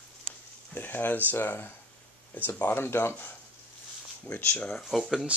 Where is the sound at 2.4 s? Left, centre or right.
Left.